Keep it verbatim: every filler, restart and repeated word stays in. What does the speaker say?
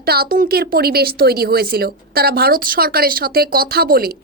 একটা আতঙ্কের পরিবেশ তৈরি হয়েছিল। তারা ভারত সরকারের সাথে কথা বলে।